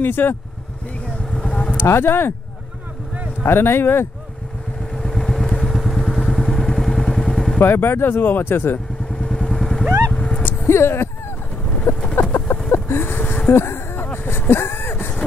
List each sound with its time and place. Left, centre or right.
0.0 s speech: left
1.3 s vehicle: centre
1.8 s speech: left
3.4 s speech: left
4.9 s vehicle: centre
7.6 s speech: left
9.3 s vehicle: centre
10.1 s vehicle: centre
10.7 s a sound: left
12.7 s a sound: left
13.5 s a sound: left